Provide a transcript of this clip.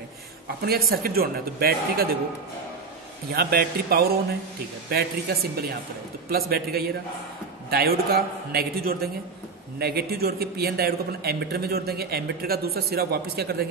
अपन एक सर्किट जोड़ना है तो बैटरी का देखो, यहाँ battery power on है, ठीक है, बैटरी का सिंबल यहाँ पर है तो प्लस बैटरी का ये रहा, डायोड का नेगेटिव जोड़ देंगे, नेगेटिव जोड़ के पीएन डायोड को अपन एमीटर में जोड़ देंगे, एमीटर का दूसरा सिरा वापस क्या कर देंगे?